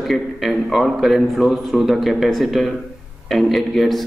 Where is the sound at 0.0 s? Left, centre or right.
Centre.